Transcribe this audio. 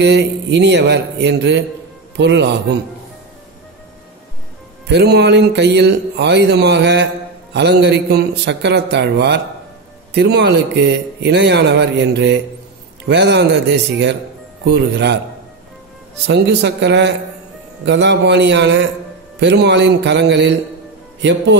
இனியவர் என்று பொருள் ஆகும். பெருமாளின் கையில் ஆயுதமாக அலங்கரிக்கும் சக்கரத்தாழ்வார் திருமாலுக்கு இணையானவர் என்று வேதாந்த தேசிகர் கூறுகிறார். சங்கு சக்கர கதாபாணியான பெருமாளின் கரங்களில் எப்போது